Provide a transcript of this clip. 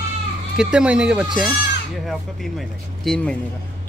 कितने महीने के बच्चे हैं? ये है आपका 3 महीने का। 3 महीने का।